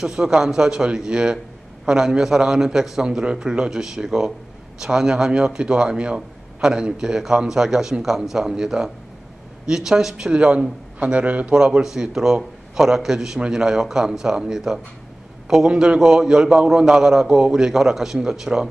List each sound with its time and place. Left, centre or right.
0.0 s a man's voice: centre
10.3 s a man's voice: right
11.5 s a man's voice: centre